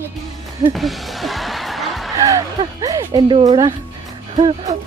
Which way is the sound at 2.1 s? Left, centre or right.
Centre.